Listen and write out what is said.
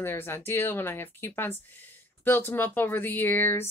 There's on deal, when I have coupons. Built them up over the years.